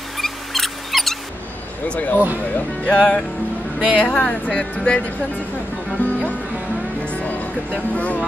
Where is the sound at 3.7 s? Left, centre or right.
Centre.